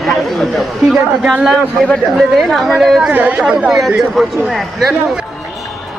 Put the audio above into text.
ঠিক আছে, জানলা এবার তুলে দে, না হলে হচ্ছে মশা ঢুকে যাচ্ছে প্রচুর।